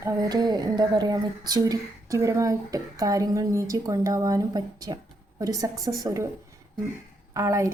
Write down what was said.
അവർ എന്താ പറയുക, മെച്യൂരിറ്റിപരമായിട്ട് കാര്യങ്ങൾ നീക്കി കൊണ്ടുപോകാനും പറ്റിയ ഒരു സക്സസ് ഒരു ആളായിരിക്കും.